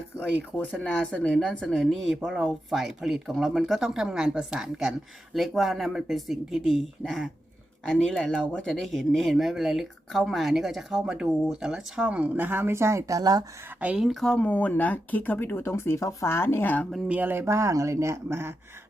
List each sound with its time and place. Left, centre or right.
0.2 s speech: left
0.9 s speech: centre
1.8 s speech: centre
7.9 s speech: centre
8.7 s speech: centre
12.0 s speech: right
12.6 s speech: right
14.0 s speech: centre
14.3 s speech: left
15.7 s speech: left
17.4 s speech: right